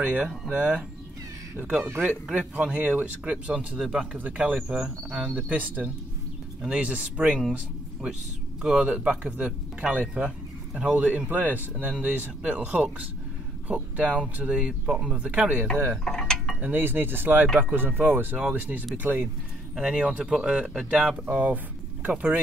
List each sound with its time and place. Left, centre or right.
0.0 s speech: right
1.9 s speech: right
2.3 s speech: centre
3.5 s speech: centre
4.1 s speech: right
4.6 s speech: centre
5.3 s speech: right
8.6 s speech: centre
15.1 s speech: right
16.0 s a sound: centre
16.6 s speech: right
19.7 s speech: centre
20.2 s speech: centre